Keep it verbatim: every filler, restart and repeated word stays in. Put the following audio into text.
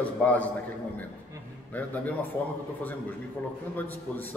Bases naquele momento. Uhum. Né? Da mesma forma que eu estou fazendo hoje, me colocando à disposição.